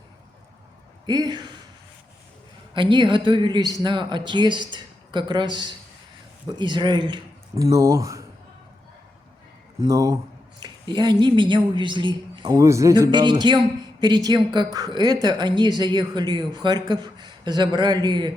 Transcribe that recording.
И они готовились на отъезд как раз в Израиль. Ну. Ну. И они меня увезли. Но Увезли тебя. перед тем, как это, они заехали в Харьков, забрали.